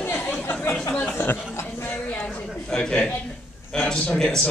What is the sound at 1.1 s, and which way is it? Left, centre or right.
Chatter, left.